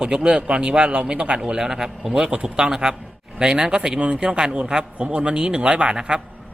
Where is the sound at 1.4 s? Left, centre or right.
Centre.